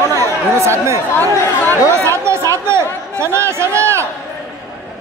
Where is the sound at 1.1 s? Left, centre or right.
Left.